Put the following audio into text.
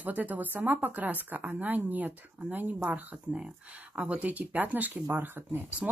Вот эта вот сама покраска, она нет, она не бархатная. А вот эти пятнышки бархатные.